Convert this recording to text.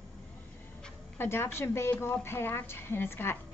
Adoption bag all packed, and it's got